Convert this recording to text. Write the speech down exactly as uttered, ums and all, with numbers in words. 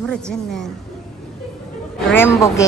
مرة تجنن. Rainbow.